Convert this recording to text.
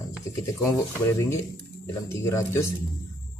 Jika kita convert kepada ringgit, dalam 300.